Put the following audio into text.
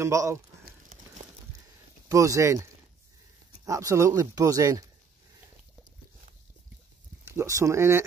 Bottle. Buzzing. Absolutely buzzing. Got something in it.